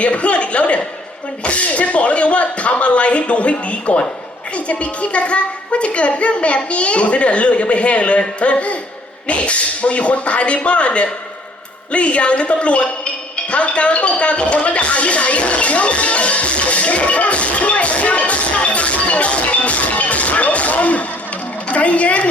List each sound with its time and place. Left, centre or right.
0.0 s a woman's voice: left
13.5 s music: left
21.7 s a woman's voice: left